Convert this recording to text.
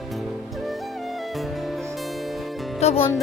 তো বন্ধু।